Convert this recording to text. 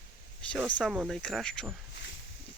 Всього самого найкращого.